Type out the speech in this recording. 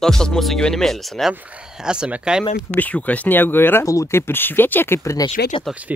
Toks tas mūsų gyvenimėlis, ane? Esame kaime, biškiukas sniego yra, kaip ir šviečia, kaip ir nešviečia, toks.